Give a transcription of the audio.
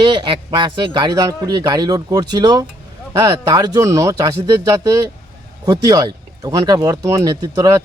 এক পাশে গাড়ি দাঁড় করিয়ে গাড়ি লোড করছিল, হ্যাঁ, তার জন্য চাষিদের যাতে ক্ষতি হয় ওখানকার বর্তমান নেতৃত্বরা।